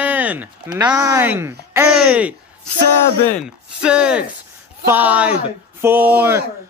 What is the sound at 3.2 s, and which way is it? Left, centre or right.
Speech, centre.